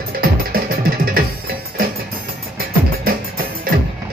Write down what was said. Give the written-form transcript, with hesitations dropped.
(no speech)